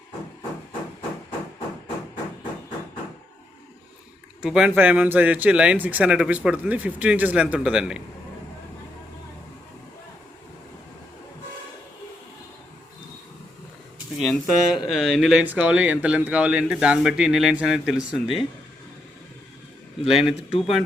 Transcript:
2.5 mm size వచ్చి line 600 rupees పడుతుంది. 15 inches length ఉంటుందండి. మీకు ఎన్ని లైన్స్ కావాలి, ఎంత లెంత్ కావాలి అంటే దాన్ని బట్టి ఎన్ని లైన్స్ అనేది తెలుస్తుంది. లైన్ అయితే 2.